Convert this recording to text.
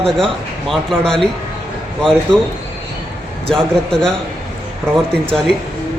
మాట్లాడాలి, వారితో జాగ్రత్తగా ప్రవర్తించాలి.